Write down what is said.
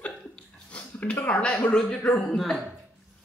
我正好赖不出去种。